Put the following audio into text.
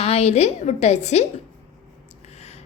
Oil விட்டாச்சு.